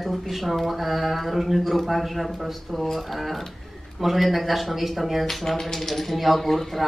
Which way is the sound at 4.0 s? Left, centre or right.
Centre.